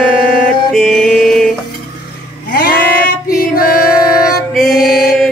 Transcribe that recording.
Birthday, Happy birthday.